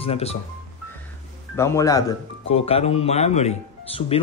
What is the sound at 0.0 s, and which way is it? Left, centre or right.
Speech, centre.